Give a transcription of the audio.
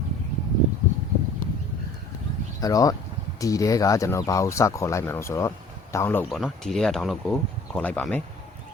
အဲ့တော့ဒီတဲကကျွန်တော်ဘာကိုစခေါ်လိုက်မယ်လို့ဆိုတော့ download ပေါ့နော်ဒီတဲက download ကိုခေါ်လိုက်ပါမယ်။